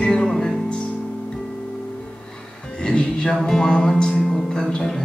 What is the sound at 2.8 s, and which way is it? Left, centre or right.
Music, left.